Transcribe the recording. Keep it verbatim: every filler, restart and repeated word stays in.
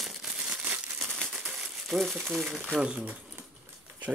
Что я такое заказывал?